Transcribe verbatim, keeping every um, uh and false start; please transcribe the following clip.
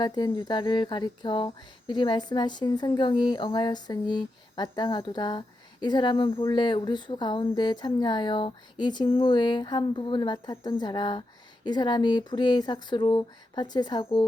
된 유다를 가리켜 미리 말씀하신 성경이 응하였으니 마땅하도다. 이 사람은 본래 우리 수 가운데 참여하여 이 직무의 한 부분을 맡았던 자라. 이 사람이 불의의 삯으로 밭을 사고.